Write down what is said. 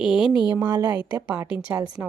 ఏ నియమాలు అయితే పాటించాల్సిన